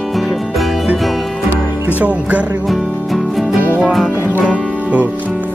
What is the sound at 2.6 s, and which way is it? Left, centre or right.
Music, centre.